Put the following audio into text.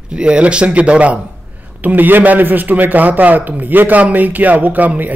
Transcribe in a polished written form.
Election के दौरान, तुमने ये मैनिफेस्टो में कहा था, तुमने ये काम नहीं किया, वो काम नहीं।